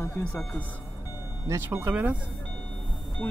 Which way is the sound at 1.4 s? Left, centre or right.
Right.